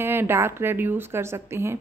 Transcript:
Dark red use कर सकते हैं।